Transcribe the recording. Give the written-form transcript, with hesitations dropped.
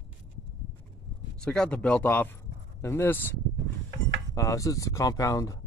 So I got the belt off, and this is the compound.